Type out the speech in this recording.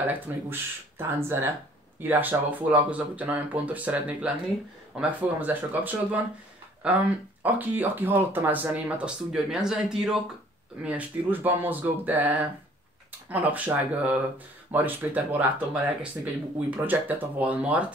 Elektronikus tánczene írásával foglalkozok, hogyha nagyon pontos szeretnék lenni a megfogalmazással kapcsolatban. Aki hallotta már zenémet, azt tudja, hogy milyen zenét írok, milyen stílusban mozgok, de manapság Maris Péter barátommal elkezdtünk egy új projektet, a Walmart.